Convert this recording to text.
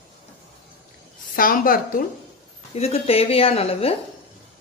சாம்பார் தூள் இதுக்கு தேவையான அளவு.